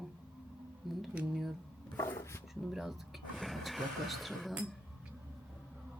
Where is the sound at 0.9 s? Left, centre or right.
Centre.